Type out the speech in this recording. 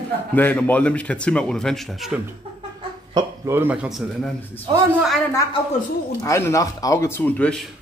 Nee, normal nehme ich kein Zimmer ohne Fenster, stimmt. Hopp, Leute, man kann es nicht ändern. Es ist Oh, nur eine Nacht Auge zu und eine Nacht Auge zu und durch.